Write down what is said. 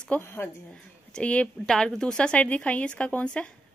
इसको। हाँ जी, हाँ जी। अच्छा, ये डार्क दूसरा साइड दिखाइए इसका कौन सा है?